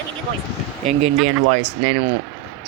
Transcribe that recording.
Young Indian voice. నేను.